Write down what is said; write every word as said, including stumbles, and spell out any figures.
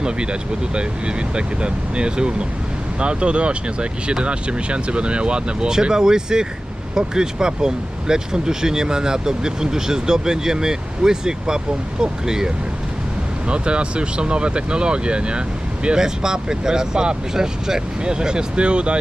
No widać, bo tutaj wi- wi- taki ten, nie jest równo. No ale to odrośnie, za jakieś jedenaście miesięcy będę miał ładne włosy. Trzeba łysych pokryć papą, lecz funduszy nie ma na to. Gdy fundusze zdobędziemy, łysych papą pokryjemy. No teraz już są nowe technologie, nie? Bierze się- Bez papy teraz. Bez papy. Przeszczep. Bierze się z tyłu, daje.